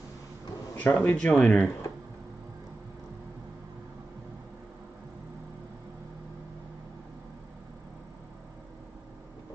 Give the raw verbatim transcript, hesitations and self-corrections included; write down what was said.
Charlie Joiner.